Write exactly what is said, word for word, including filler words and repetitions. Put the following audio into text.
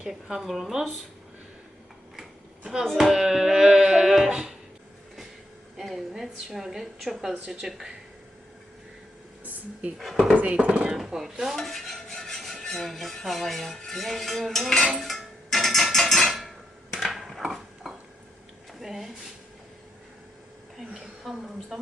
Kek hamurumuz hazır. Evet, şöyle çok azıcık zeytinyağı koydum. Şöyle tavaya yayıyorum. Ve pankek hamurumuzdan.